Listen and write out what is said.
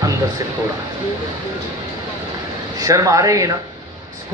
अंदर से तोड़ा। शर्म आ रही है ना?